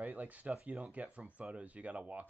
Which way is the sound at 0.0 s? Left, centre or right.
Right.